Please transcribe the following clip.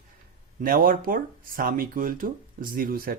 নেওয়ার পর sum equal to 0 set.